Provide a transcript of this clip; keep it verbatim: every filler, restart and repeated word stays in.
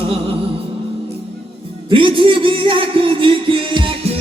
পৃথিবী একদিকে।